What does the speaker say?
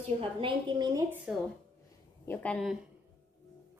You have 90 minutes, so you can.